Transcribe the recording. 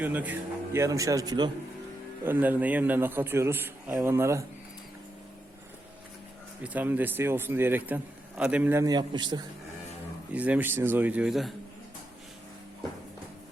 Günlük yarımşar kilo önlerine yemlerine katıyoruz hayvanlara. Vitamin desteği olsun diyerekten. Ademlerini yapmıştık. İzlemişsiniz o videoyu da.